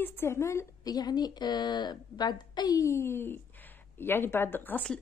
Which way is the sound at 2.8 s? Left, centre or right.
Left.